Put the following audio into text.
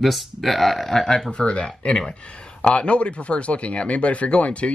I prefer that. Anyway, nobody prefers looking at me, but if you're going to,